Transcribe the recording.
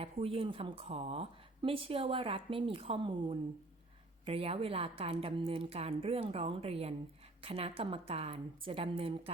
ผู้ยื่นคำขอไม่เชื่อว่ารัฐไม่มีข้อมูล ระยะเวลาการดำเนินการเรื่องร้องเรียน คณะกรรมการจะดำเนิน